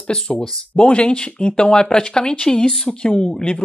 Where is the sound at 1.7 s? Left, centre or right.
Left.